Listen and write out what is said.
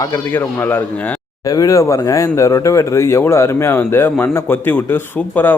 பார்க்குறதுக்கே ரொம்ப நல்லா இருக்குங்க. இந்த வீடியோ பாருங்கள், இந்த ரொட்டவேட்டர் எவ்வளோ அருமையாக வந்து மண்ணை கொத்தி விட்டு சூப்பராக.